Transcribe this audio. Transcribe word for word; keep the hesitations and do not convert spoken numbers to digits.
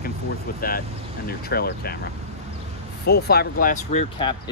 And forth with that and their trailer camera. Full fiberglass rear cap.